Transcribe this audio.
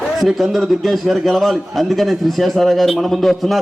శ్రీ కందుల దుర్గేష్ గారు గెలవాలి. అందుకనే శ్రీ శేషారావు గారు మన ముందు వస్తున్నారు.